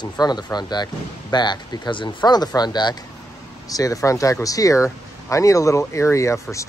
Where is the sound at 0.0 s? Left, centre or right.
Centre.